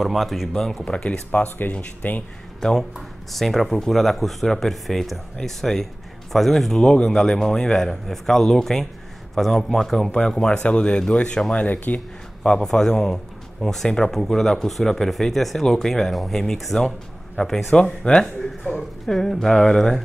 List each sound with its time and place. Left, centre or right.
0.0 s speech: centre
0.8 s speech: centre
2.6 s speech: centre
6.8 s speech: centre
11.5 s speech: left
12.6 s speech: centre
17.4 s speech: left
18.2 s a sound: centre
19.0 s speech: centre